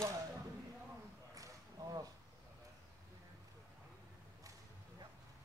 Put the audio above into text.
Wide. Off.